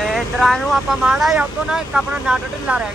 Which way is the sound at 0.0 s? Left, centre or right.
Centre.